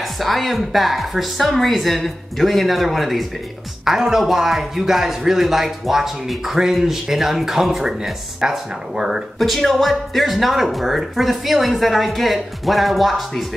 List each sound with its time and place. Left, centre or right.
0.0 s a man's voice: centre
9.4 s speech: centre